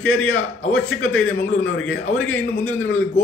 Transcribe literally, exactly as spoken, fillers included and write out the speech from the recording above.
ಕಚೇರಿಯ ಅವಶ್ಯಕತೆ ಇದೆ ಮಂಗಳೂರಿನವರಿಗೆ, ಅವರಿಗೆ ಇನ್ನು ಮುಂದಿನ ದಿನಗಳಲ್ಲಿ.